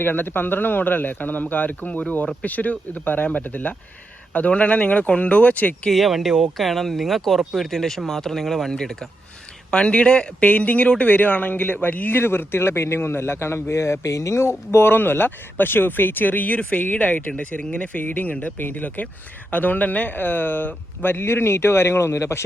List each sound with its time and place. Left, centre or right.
0.0 s a man's voice: left
5.9 s speech: centre; by 12.2 s left
12.2 s a man's voice: left